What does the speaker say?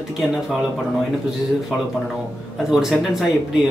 என்ன ஃபாலோ பண்ணணும், என்ன ப்ரொசீஜர் ஃபாலோ பண்ணணும், அது ஒரு சென்டென்ஸாக எப்படி.